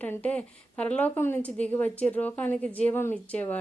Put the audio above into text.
అంటే పరలోకం నుంచి దిగివచ్చి లోకానికి జీవం ఇచ్చేవాడు.